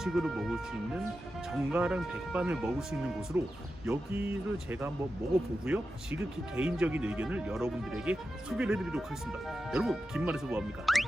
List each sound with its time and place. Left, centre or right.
0.0 s speech: centre